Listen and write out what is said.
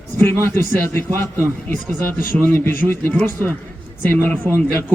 Сприймати все адекватно і сказати, що вони біжуть не просто цей марафон для.